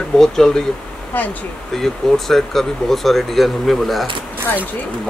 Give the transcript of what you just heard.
बहुत चल रही है। हाँ जी। तो ये कोट सेट का भी बहुत सारे डिजाइन हमने बनाया है। हाँ जी।